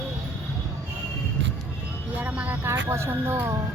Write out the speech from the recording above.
পেয়ারা মাখা কার পছন্দ?